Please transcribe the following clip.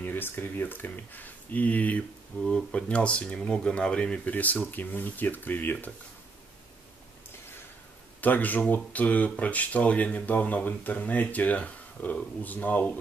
С креветками. И поднялся немного на время пересылки иммунитет креветок. Также вот прочитал я недавно в интернете, узнал,